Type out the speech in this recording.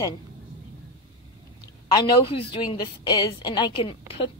I know who's doing this is, and I can put